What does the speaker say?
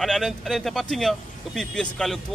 And dem type of thing yah, weh people basically look